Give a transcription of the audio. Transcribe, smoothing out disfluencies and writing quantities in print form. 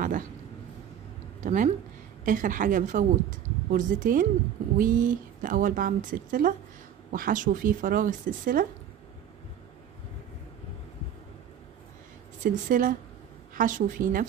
بعدها. تمام. آخر حاجة بفوت غرزتين، والأول بعمل سلسلة وحشو في فراغ السلسلة، سلسلة حشو في نفس.